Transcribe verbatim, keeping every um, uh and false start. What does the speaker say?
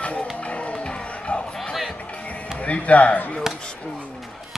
But he tired. No spoon.